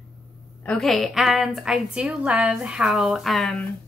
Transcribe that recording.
Okay, and I do love how